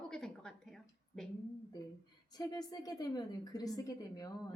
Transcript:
써보게 된 것 같아요. 네. 네. 책을 쓰게 되면은 글을 쓰게 되면.